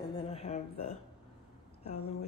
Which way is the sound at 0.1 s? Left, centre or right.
Centre.